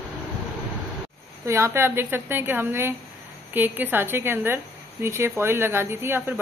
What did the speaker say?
तो यहाँ पे आप देख सकते हैं कि हमने केक के सांचे के अंदर नीचे फॉइल लगा दी थी या फिर।